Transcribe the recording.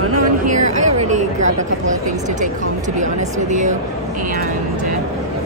Going on here. I already grabbed a couple of things to take home, to be honest with you, and